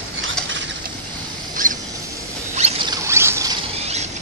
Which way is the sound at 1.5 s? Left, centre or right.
Right.